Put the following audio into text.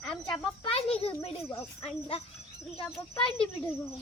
आमच्या पप्पांनी बिडी बॉम्ब आणला. आमच्या पप्पांनी बिडी बॉम्ब.